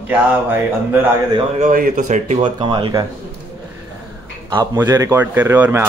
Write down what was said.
क्या भाई अंदर आके देखा, मैंने कहा भाई ये तो सेट ही बहुत कमाल का है। आप मुझे रिकॉर्ड कर रहे हो और मैं।